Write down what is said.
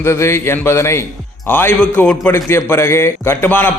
என்பதனை ஆய்வுக்கு உட்படுத்திய பிறகே கட்டுமான.